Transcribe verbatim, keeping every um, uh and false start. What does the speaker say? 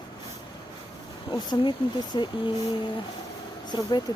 Усамітнитися і зробити.